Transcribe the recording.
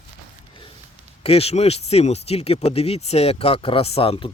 Кишмиш цимус, тільки подивіться, яка краса. Тут